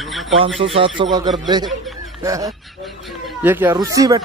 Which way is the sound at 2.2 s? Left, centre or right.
Centre.